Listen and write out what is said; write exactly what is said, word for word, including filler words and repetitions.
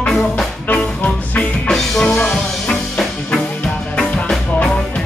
No consigo y tu mirada es tan potente.